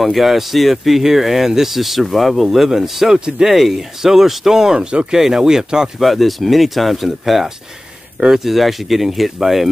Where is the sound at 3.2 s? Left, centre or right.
Right.